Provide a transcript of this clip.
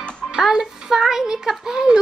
Ale fajny kapelusz.